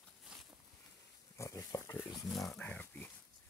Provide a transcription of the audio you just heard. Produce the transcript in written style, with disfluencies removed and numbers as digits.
Motherfucker is not happy.